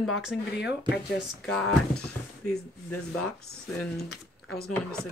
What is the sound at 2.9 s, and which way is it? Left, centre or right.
Speech, left.